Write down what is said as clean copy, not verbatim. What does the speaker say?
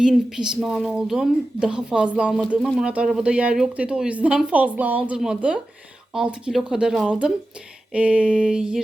Bin pişman oldum. Daha fazla almadığıma. Murat arabada yer yok dedi. O yüzden fazla aldırmadı. 6 kilo kadar aldım.